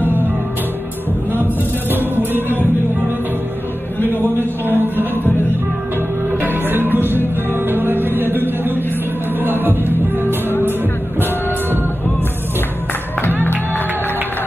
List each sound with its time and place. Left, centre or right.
1.3 s music: right
4.0 s speech: right
6.4 s music: right
9.4 s music: right